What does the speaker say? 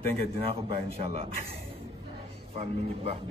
T'inquiète, dinaa ko bàyyi incha Allah. Fall mi ngi baax.